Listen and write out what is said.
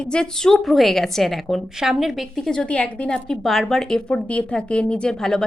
যে চুপ রয়ে গেছেন এখন। সামনের ব্যক্তিকে যদি একদিন আপনি বারবার এফোর্ট দিয়ে থাকেন, নিজের ভালোবাসা।